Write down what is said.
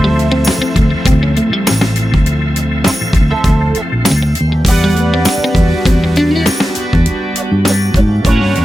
(no speech)